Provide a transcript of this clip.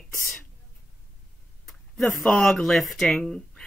The fog lifting.